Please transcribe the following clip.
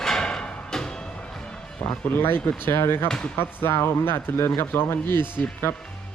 ฝากกดไลค์กดแชร์เลยครับ สุพัฒน์ซาวอำนาจเจริญครับ 2020 ครับ